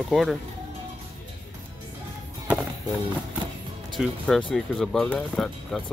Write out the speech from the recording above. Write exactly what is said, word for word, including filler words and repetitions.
A quarter. And two pair of sneakers above that, got, got some.